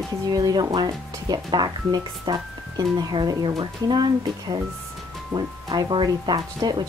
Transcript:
Because you really don't want it to get back mixed up in the hair that you're working on, because when I've already thatched it, which